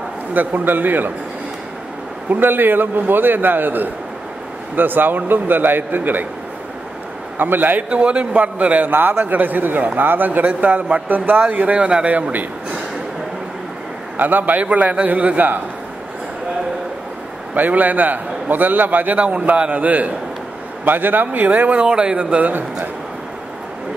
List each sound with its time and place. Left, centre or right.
0.3 s a man's voice: right
2.2 s a man's voice: right
7.3 s a man's voice: right
7.9 s a man's voice: right
8.9 s a man's voice: right
11.4 s speech: right
14.1 s a man's voice: right
17.6 s a man's voice: right
20.8 s a man's voice: right
21.5 s speech: right
21.8 s speech: right